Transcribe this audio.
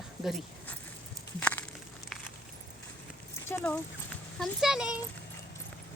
घरी. चलो. हम चले.